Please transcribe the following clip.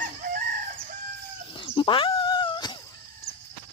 Empat.